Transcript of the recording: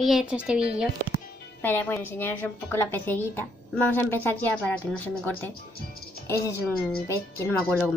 He hecho este vídeo para, bueno, enseñaros un poco la pecerita. Vamos a empezar ya para que no se me corte. Ese es un pez que no me acuerdo cómo.